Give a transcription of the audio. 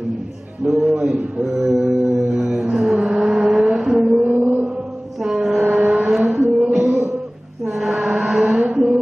ด้วยเถิด สาธุ สาธุ สาธุ